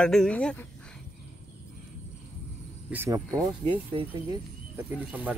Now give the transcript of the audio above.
Deui nya. Geus ngeplos guys, teh guys, tapi disambar.